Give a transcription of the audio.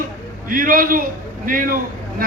ఈరోజు నేను.